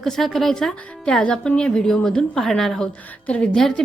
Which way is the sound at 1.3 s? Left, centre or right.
Left.